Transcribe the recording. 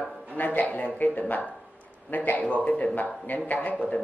Nó chạy lên cái tĩnh mạch, nó chạy vào cái tĩnh mạch nhánh trái của tĩnh.